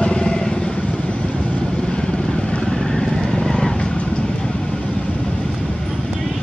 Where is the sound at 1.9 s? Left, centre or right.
Centre.